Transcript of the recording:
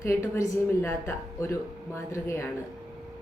കേട്ടുപരിചയമില്ലാത്ത ഒരു മാതൃകയാണ്.